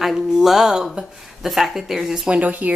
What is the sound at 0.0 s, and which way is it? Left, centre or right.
Speech, centre.